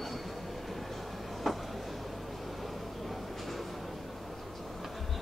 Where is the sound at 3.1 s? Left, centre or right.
Centre.